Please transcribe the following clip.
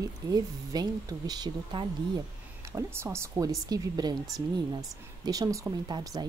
Evento, vestido Thalia. Olha só as cores, que vibrantes, meninas. Deixa nos comentários aí.